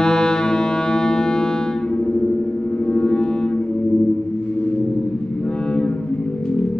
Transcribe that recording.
(no speech)